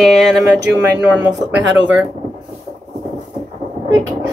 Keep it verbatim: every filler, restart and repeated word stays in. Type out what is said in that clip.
And I'm gonna do my normal, flip my head over. Like.